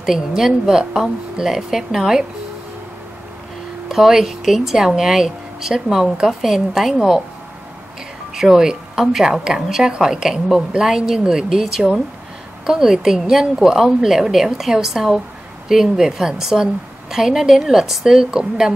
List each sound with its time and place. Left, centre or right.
0.0 s a woman's voice: centre
3.9 s a woman's voice: centre
8.4 s a woman's voice: centre